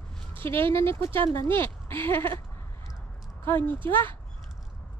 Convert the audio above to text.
綺麗な猫ちゃんだね。こんにちは。